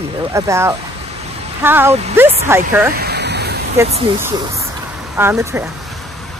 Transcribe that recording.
You about how this hiker gets new shoes on the trail.